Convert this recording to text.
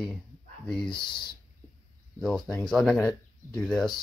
These little things. I'm not going to do this.